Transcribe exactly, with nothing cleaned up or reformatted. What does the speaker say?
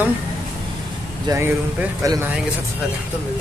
हम जाएंगे रूम पे, पहले नहाएंगे सबसे पहले। तो मिलते।